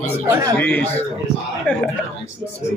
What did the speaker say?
Jeez.